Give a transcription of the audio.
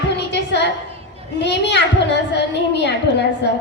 आठवणीचे sir, नेहमी आठवणार sir, नेहमी आठवणार सर.